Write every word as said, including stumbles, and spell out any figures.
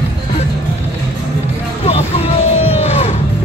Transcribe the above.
Buffalo!